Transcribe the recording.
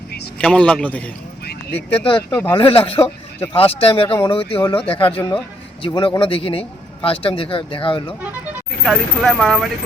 কেমন লাগলো দেখে? দেখতে তো একটু ভালোই লাগলো যে ফার্স্ট টাইম এরকম অনুভূতি হলো দেখার জন্য। জীবনে কোনো দেখিনি, ফার্স্ট টাইম দেখা হলো। কালীখোলায় মারামারি।